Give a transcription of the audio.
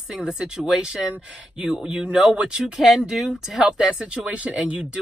The situation, you know what you can do to help that situation, and you do.